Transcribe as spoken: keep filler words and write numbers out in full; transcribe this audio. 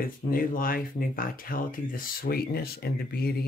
With new life, new vitality, the sweetness and the beauty.